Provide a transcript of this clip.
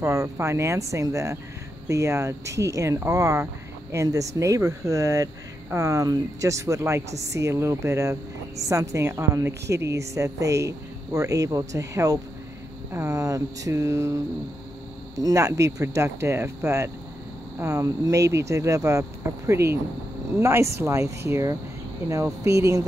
For financing the TNR in this neighborhood, just would like to see a little bit of something on the kiddies that they were able to help to not be productive, but maybe to live a pretty nice life here, you know, feeding.